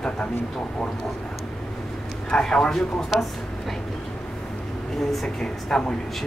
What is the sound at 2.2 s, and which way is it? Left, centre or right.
Speech, centre.